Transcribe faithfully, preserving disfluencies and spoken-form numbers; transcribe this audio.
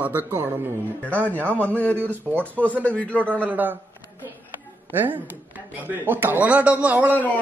പതക്കമാണെന്ന് തോന്നുന്നു. എടാ, ഞാൻ വന്നു കയറി ഒരു സ്പോർട്സ് പേഴ്സന്റെ വീട്ടിലോട്ടാണല്ലോടാ. ഏ ഓ, തള്ളനാട്ടൊന്നും അവളാണോ?